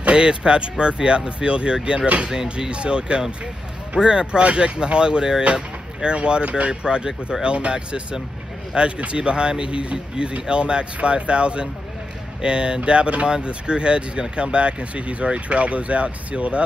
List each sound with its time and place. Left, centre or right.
0.1 s speech: right